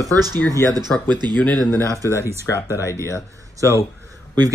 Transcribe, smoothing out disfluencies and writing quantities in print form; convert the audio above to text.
The first year he had the truck with the unit, and then after that he scrapped that idea. So we've